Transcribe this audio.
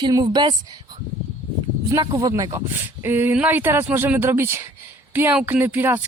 Filmów bez znaku wodnego. No i teraz możemy zrobić piękny piracki.